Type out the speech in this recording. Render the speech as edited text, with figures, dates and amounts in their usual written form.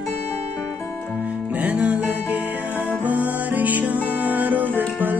नैना लगे बारिशां रोवे।